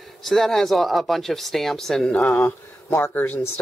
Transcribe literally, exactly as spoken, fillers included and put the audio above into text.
So that has a, a bunch of stamps and uh, markers and stuff.